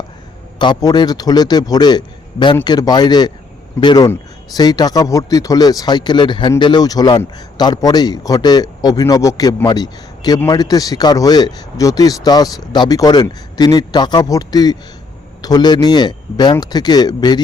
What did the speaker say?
কাপড়ের থলেতে ভরে ব্যাংকের বাইরে বেরোন। সেই টাকা ভর্তি থলে সাইকেলের হ্যান্ডেলেও ঝোলান। তারপরেই ঘটে অভিনব কেপমারি। কেপমারিতে শিকার হয়ে জ্যোতিষ দাস দাবি করেন, তিনি টাকা ভর্তি থলে নিয়ে ব্যাংক থেকে বেরিয়ে।